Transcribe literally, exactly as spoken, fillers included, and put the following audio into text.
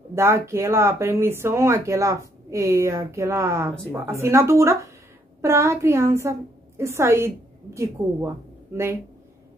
Dá aquela permissão, aquela, eh, aquela assinatura, assinatura para a criança sair de Cuba, né?